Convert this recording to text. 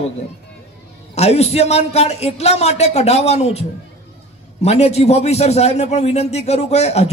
વગર. આયુષ્યમાન કાર્ડ એટલા માટે કઢાવવાનું છે. માન્ય ચીફ ઓફિસર સાહેબને પણ વિનંતી કરું કે હજુ.